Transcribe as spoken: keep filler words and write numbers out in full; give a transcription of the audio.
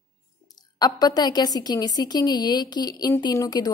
अब पता है क्या सीखेंगे? सीखेंगे ये कि इन तीनों के द्वारा।